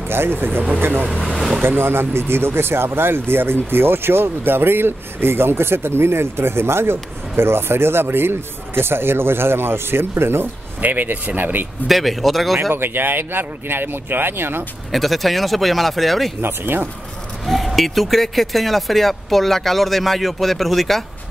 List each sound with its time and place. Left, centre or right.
0.1 s speech: right
1.1 s speech: centre
1.6 s speech: right
10.8 s speech: right
11.9 s speech: centre
12.7 s speech: right
14.9 s speech: centre
16.3 s speech: right
17.5 s speech: centre